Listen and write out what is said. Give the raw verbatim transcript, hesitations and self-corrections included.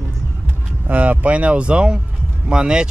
Ah, painelzão, manete.